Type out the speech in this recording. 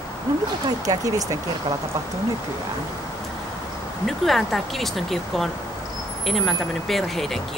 No mitä kaikkea Kivistön kirkolla tapahtuu nykyään? Nykyään tämä Kivistön kirkko on enemmän tämmöinen perheiden